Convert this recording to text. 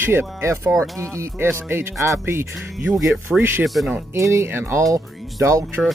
Ship, FREESHIP. You will get free shipping on any and all Dogtra